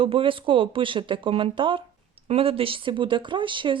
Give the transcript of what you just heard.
Обов'язково пишете коментар. В методичці буде краще.